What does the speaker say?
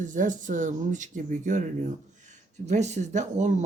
Size sığınmış gibi görünüyor. Ve sizde olmayan.